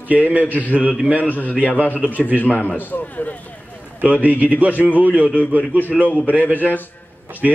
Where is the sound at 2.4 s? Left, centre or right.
Left.